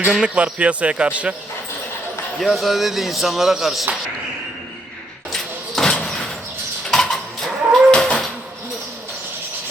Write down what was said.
Kızgınlık var piyasaya karşı. Piyasada değil de insanlara karşı.